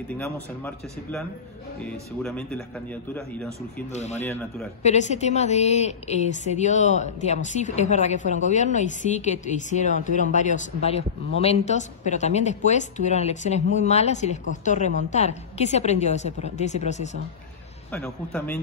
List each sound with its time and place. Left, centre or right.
0.1 s speech: centre
3.9 s a woman's voice: centre
17.9 s speech: centre